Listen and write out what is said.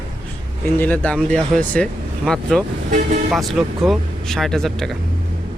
ইঞ্জিনের দাম দেওয়া হয়েছে মাত্র 5,60,000 টাকা।